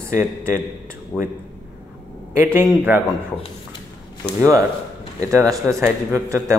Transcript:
Associated with eating dragon fruit. তো viewer, এটার আসলে সাইড ইফেক্টটা তেমন।